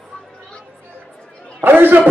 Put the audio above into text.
Allez, je